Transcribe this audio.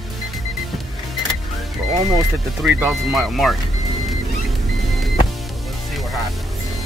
We're almost at the 3,000 mile mark. Let's see what happens.